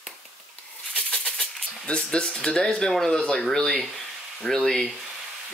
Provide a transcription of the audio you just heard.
Today's been one of those like really, really